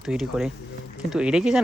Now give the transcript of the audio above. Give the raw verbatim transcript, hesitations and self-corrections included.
তৈরি করে। কিন্তু এটা কি জানেন?